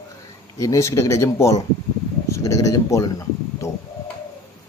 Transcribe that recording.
Ini segede-gede jempol. Segede-gede jempol ini nah. Tuh.